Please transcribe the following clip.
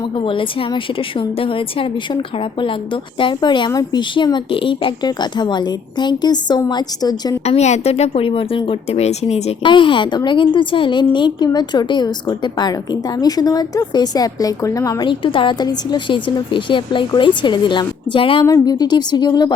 আমাকে বলেছে, আমার সেটা শুনতে হয়েছে আর ভীষণ খারাপও লাগতো। তারপরে আমার পিসি আমাকে এই প্যাকটার কথা বলে, thank you so much, তোর জন্য আমি এতটা পরিবর্তন করতে পেরেছি নিজেকে। আর হ্যাঁ, তোমরা কিন্তু চাইলে নেক কিংবা থ্রোটে ইউজ করতে পারো, কিন্তু আমি শুধুমাত্র ফেসে অ্যাপ্লাই করলাম। আমার একটু তাড়াতাড়ি ছিল, সেই জন্য ফেসে অ্যাপ্লাই করেই ছেড়ে দিলাম। যারা আমার বিউটি টিপস ভিডিওগুলো